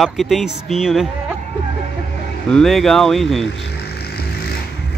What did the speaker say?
Porque tem espinho, né? Legal, hein, gente?